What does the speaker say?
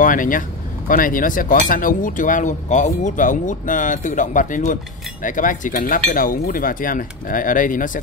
Coi này nhá. Con này thì nó sẽ có sẵn ống hút cho các bác luôn, có ống hút và ống hút tự động bật lên luôn. Đấy, các bác chỉ cần lắp cái đầu ống hút này vào cho em này. Đấy, ở đây thì nó sẽ.